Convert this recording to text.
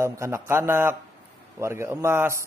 Kanak-kanak, warga emas,